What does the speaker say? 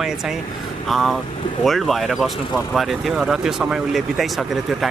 चाहिँ होल्ड भएर बस्नु परेको थियो र त्यो समय उसले बिताइसकेर त्यो।